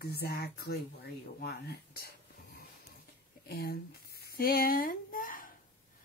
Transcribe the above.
Exactly where you want it. And then